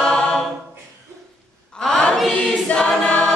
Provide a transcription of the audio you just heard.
Aby za